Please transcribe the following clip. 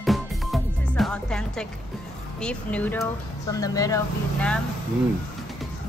This is the authentic beef noodle from the middle of Vietnam.